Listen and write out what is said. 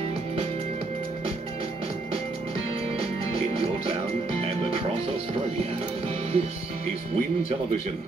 In your town and across Australia, this is Win Television.